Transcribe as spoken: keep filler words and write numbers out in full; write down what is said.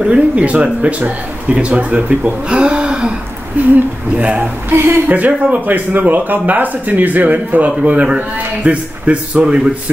You can show that picture. You can show it to the people. Yeah. Because you're from a place in the world called Masterton, New Zealand. For a lot of people who never, Nice. this this totally would suit.